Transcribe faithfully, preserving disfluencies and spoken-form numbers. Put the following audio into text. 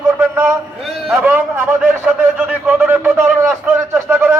করবেন না এবং আমাদের সাথে যদি কোনো ধরনের প্রতারণার আশ্রয়ের চেষ্টা করেন।